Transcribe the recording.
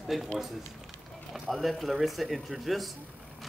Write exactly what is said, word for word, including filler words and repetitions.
Big voices. I'll let Larissa introduce.